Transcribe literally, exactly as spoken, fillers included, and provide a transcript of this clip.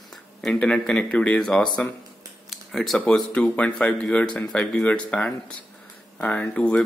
Internet connectivity is awesome. It supports two point five gigahertz and five gigahertz bands and two-way.